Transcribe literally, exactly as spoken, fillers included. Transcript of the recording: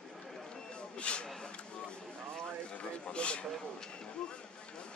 Rozpada.